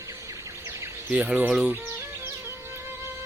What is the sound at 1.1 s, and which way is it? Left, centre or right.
Speech, centre.